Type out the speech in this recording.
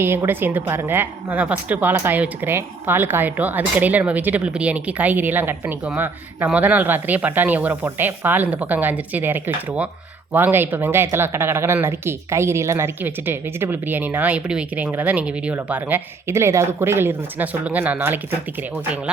என் கூட சேர்ந்து பாருங்கள். நான் ஃபஸ்ட்டு பாலை காய வச்சுக்கிறேன். பால் காயட்டும். அதுக்கிடையில் நம்ம வெஜிடபிள் பிரியாணிக்கு காய்கறியெல்லாம் கட் பண்ணிக்குவோமா. நான் மொதல் நாள் ராத்திரியே பட்டாணியை ஊற போட்டேன். பால் இந்த பக்கம் காஞ்சிருச்சு, இதை இறக்கி வச்சுருவோம். வாங்க இப்போ வெங்காயத்தெல்லாம் கட கடகடன்னு நறுக்கி காய்கறியெல்லாம் நறுக்கி வச்சுட்டு வெஜிடபிள் பிரியாணி நான் எப்படி வைக்கிறேங்கிறத நீங்கள் வீடியோவில் பாருங்கள். இதில் ஏதாவது குறைகள் இருந்துச்சுன்னா சொல்லுங்கள், நான் நாளைக்கு திருத்திக்கிறேன். ஓகேங்களா?